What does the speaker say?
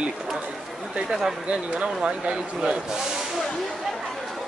இன்னும் டைட்டாக சாப்பிட்ருக்கேன். நீங்கள் வேணா ஒன்று வாங்கி கையில் வச்சுங்க.